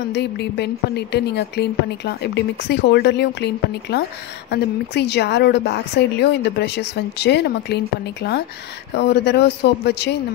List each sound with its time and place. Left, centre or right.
0.1 s a woman's voice: left